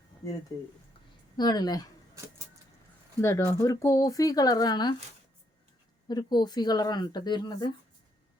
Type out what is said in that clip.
27. കണ്ടില്ലേ? ഇതാട്ടോ, ഒരു കോഫി കളറാണ്, ഒരു കോഫി കളറാണ് കേട്ടോ ഇത് വരുന്നത്.